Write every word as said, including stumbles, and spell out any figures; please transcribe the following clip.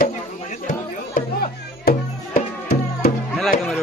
नलागे।